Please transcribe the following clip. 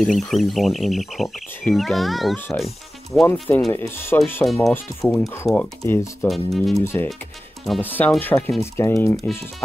Improve on in the Croc 2 game also. One thing that is so masterful in Croc is the music. Now the soundtrack in this game is just